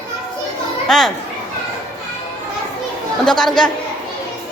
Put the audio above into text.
வந்து உட்காருங்க.